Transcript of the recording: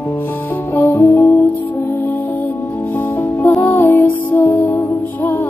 Old friend, why you so shy?